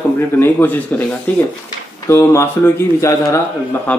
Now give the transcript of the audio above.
Complete करने की कोशिश करेगा, ठीक है। तो मास्लो की विचारधारा।